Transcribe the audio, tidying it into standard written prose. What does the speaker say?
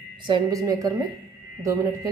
Sandwich maker में 2 minute के।